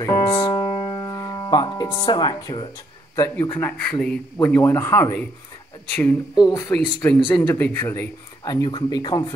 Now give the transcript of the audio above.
But it's so accurate that you can actually, when you're in a hurry, tune all three strings individually, and you can be confident.